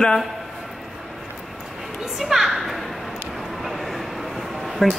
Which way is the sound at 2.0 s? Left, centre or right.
Centre.